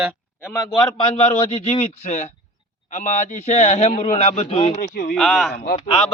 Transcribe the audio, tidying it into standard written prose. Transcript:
એમાં ગોર પાંચ વાળું હજી જીવિત છે. આમાં હજી છે હેમરું ને આ બધું. આ.